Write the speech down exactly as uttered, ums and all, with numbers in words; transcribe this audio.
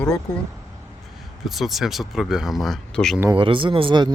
Року, п'ятсот сімдесят пробіга має. Тоже нова резина задня.